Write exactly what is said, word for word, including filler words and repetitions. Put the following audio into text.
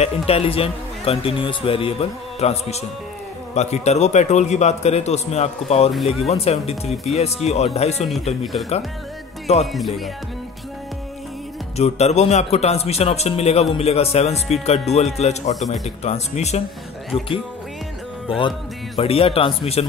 Intelligent continuous variable transmission. बाकी turbo petrol की बात करें तो उसमें आपको पावर मिलेगी एक सौ तिहत्तर पी एस की और ढाई सौ न्यूटन मीटर का टॉर्क मिलेगा। जो टर्बो में आपको ट्रांसमिशन ऑप्शन मिलेगा वो मिलेगा सेवन स्पीड का dual clutch automatic transmission, जो कि बहुत बढ़िया ट्रांसमिशन।